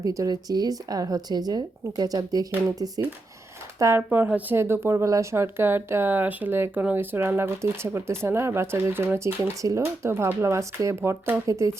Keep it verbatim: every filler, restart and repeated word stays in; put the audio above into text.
ভিতরে চিজ আর হচ্ছে যে কেচাপ দিয়ে খেয়ে নিতেছি। তারপর হচ্ছে দুপুরবেলা শর্টকাট, আসলে কোনো কিছু রান্না করতে ইচ্ছা করতেছে না, আর বাচ্চাদের জন্য চিকেন ছিল, তো ভাবলাম আজকে ভর্তাও খেতে ইচ্ছা।